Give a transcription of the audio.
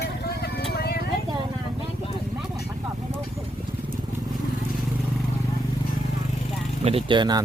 ไม่เจอนานแม่คิดถึงแม่แถมประกอบให้ลูกถูก ไม่ได้เจอนาน